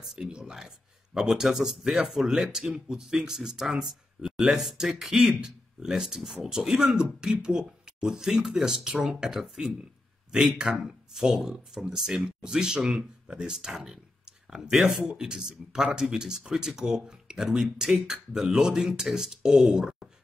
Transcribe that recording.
In your life. Bible tells us, therefore, let him who thinks he stands lest take heed lest he fall. So even the people who think they are strong at a thing, they can fall from the same position that they stand in. And therefore, it is imperative, it is critical that we take the loading test or